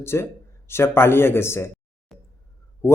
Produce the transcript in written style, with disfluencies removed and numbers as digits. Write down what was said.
হচ্ছে সে পালিয়ে গেছে। হুয়া।